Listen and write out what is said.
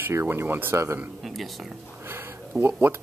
Year when you won 7. Yes, sir. What's